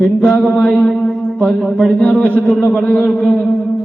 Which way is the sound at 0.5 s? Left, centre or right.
Left.